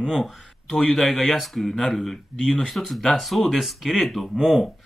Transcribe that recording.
も、灯油代が安くなる理由の一つだそうですけれども、